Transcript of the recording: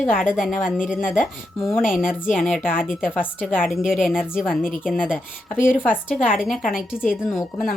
Card തന്നെ വന്നിരുന്നത് moon എനർജിയാണ് കേട്ടോ. ആദ്യത്തെ ഫസ്റ്റ് കാർഡിന്റെ ഒരു എനർജി വന്നിരിക്കുന്നത്. അപ്പോൾ ഈ ഒരു ഫസ്റ്റ് കാർഡിനെ കണക്ട് ചെയ്ത് നോക്കുമ്പോൾ